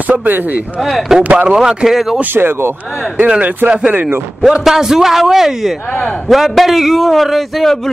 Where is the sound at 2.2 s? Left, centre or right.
Right.